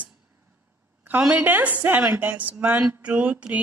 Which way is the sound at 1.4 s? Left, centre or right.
Right.